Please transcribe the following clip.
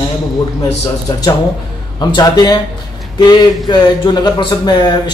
है वो बोर्ड में चर्चा हो। हम चाहते हैं कि जो नगर परिषद में।